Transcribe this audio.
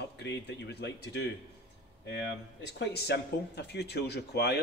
Upgrade that you would like to do. It's quite simple, a few tools required.